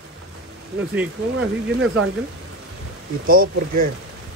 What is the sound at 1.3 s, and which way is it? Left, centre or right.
Speech, right.